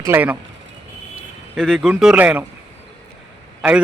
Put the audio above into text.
Line, ఇది Guntur line. 5.